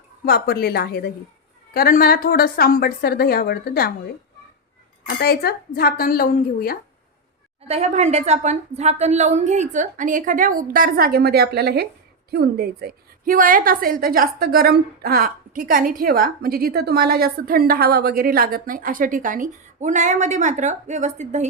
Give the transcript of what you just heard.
वापरलेलं आहे दही, कारण मला थोडंसं आंबटसर दही आवडतं त्यामुळे. आता याचं झाकण लावून घेऊया. आता ह्या भांड्याचं आपण झाकण लावून घ्यायचं आणि एखाद्या उबदार जागेमध्ये आपल्याला हे ठेवून द्यायचं आहे. हिवाळ्यात असेल तर जास्त गरम ठिकाणी ठेवा, म्हणजे जिथं तुम्हाला जास्त थंड हवा वगैरे लागत नाही अशा ठिकाणी. उन्हाळ्यामध्ये मात्र व्यवस्थित दही.